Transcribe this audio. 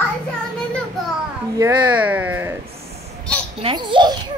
Yes. Next.